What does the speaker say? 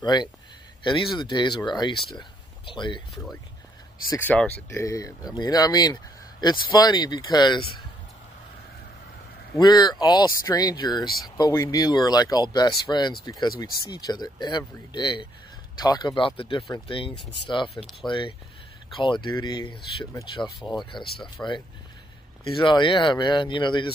Right? And these are the days where I used to play for like 6 hours a day. And I mean, it's funny because we're all strangers, but we knew we were like all best friends because we'd see each other every day, talk about the different things and stuff, and play Call of Duty, Shipment Shuffle, all that kind of stuff, right? He's all, yeah, man, you know, they just